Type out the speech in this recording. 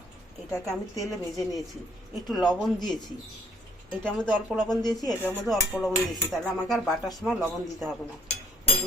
এটাকে আমি তেলে ভেজে নিয়েছি, একটু লবণ দিয়েছি, এটার মধ্যে অল্প লবণ দিয়েছি, এটার মধ্যে অল্প লবণ দিয়েছি, তাহলে আমাকে আর বাটার সময় লবণ দিতে হবে না। এগুলো।